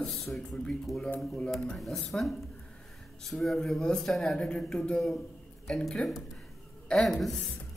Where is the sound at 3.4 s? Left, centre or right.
Centre.